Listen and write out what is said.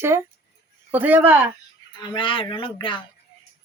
কোথায় যাবা? আমরা রণগ্রাম।